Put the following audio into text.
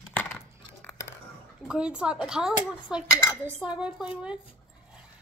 Green slime. It kind of looks like the other slime I play with.